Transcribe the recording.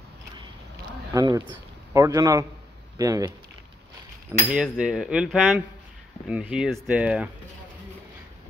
And with original BMW. And here's the oil pan, and here's the